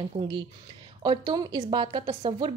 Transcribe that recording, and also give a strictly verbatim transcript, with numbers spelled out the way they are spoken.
फेंकूंगी और तुम इस बात का तसव्वुर।